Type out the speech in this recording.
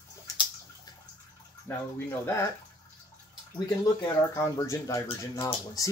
Now that we know that, we can look at our convergent divergent nozzle and see